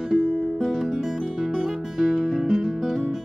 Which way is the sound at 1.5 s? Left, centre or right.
Centre.